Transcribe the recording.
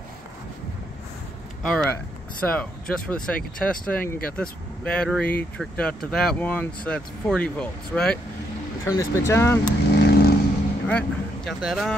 Alright, so just for the sake of testing, got this battery tricked out to that one, so that's 40 volts, right? Turn this bitch on. Alright, got that on.